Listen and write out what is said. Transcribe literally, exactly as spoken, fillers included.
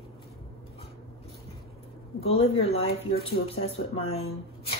Go live your life. You're too obsessed with mine.